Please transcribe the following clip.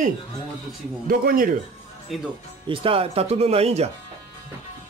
Doko ni iru? Indo. Está tudo na Índia?